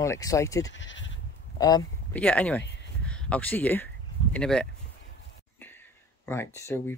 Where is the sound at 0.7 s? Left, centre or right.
Left.